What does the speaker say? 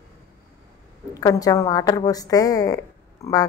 కొంచెం వాటర్ పోస్తే బాగా.